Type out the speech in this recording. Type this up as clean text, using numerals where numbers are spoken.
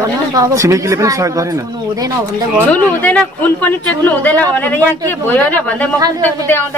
छिमेकीले पनि सहयोग गरेन। छुनु हुँदैन भन्दै छुनु हुँदैन, खुन पनि टेक्नु हुँदैन भनेर यहाँ के भयो अरे भन्दै म कुद्दै कुद्दै आउँदा।